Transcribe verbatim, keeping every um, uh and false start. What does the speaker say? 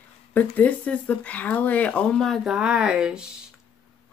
But this is the palette. Oh my gosh.